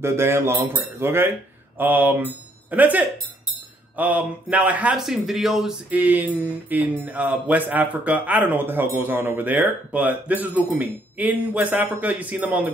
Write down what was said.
The damn long prayers, okay? And that's it. Now, I have seen videos in West Africa. I don't know what the hell goes on over there, but this is Lucumi. In West Africa, you see them on the